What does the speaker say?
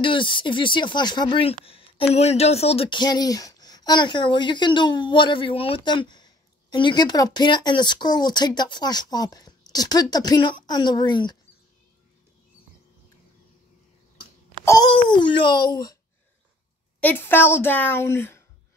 Do is if you see a Flashpop ring, and when you're done with all the candy, I don't care what, you can do whatever you want with them, and you can put a peanut and the squirrel will take that Flashpop. Just put the peanut on the ring. Oh no! It fell down.